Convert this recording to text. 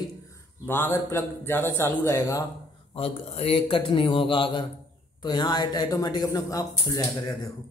वहाँ अगर प्लग ज़्यादा चालू रहेगा और एक कट नहीं होगा अगर, तो यहाँ ऑटोमेटिक अपने आप खुल जाया करेगा। देखो।